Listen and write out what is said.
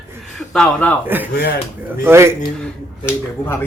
เศร้าเศร้า เพื่อน เฮ้ย นี่เดี๋ยวกูพาไป